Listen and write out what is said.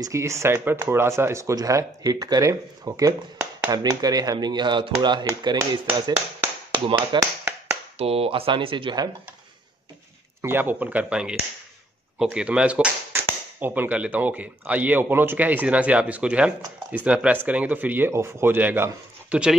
इसकी इस साइड पर थोड़ा सा इसको जो है हिट करें। ओके, हैमरिंग करें, हैमरिंग थोड़ा हिट करेंगे इस तरह से घुमाकर, तो आसानी से जो है ये आप ओपन कर पाएंगे। ओके, तो मैं इसको ओपन कर लेता हूँ। ओके, ये ओपन हो चुका है। इसी तरह से आप इसको जो है इस तरह प्रेस करेंगे तो फिर ये ऑफ हो जाएगा। तो चलिए।